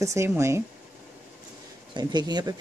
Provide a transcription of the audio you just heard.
The same way. So I'm picking up a